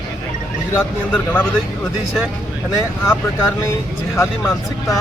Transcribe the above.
ગુજરાતની અંદર ઘણા બધી વધી છે અને આ પ્રકારની જેહાદી માનસિકતા.